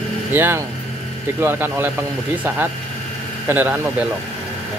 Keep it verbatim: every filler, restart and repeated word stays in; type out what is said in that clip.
yang dikeluarkan oleh pengemudi saat kendaraan membelok.